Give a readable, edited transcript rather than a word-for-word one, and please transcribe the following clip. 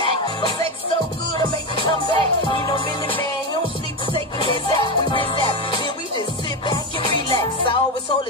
My sex so good, I make you come back. You know, many man, you don't sleep or take a his act. We riz act. Then we just sit back and relax. I always hold it.